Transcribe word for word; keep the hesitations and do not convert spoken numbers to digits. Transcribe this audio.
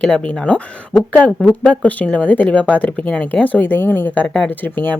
அப்படின்னாலும் book book back கொஸ்டினில் வந்து தெளிவாக பார்த்துருப்பீங்கன்னு நினைக்கிறேன். ஸோ இதையும் நீங்கள் கரெக்டாக அடிச்சிருப்பீங்க.